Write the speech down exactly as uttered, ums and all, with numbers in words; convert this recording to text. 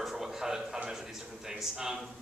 For what, how to, how to measure these different things. Um,